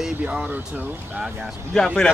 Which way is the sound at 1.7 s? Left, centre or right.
Centre.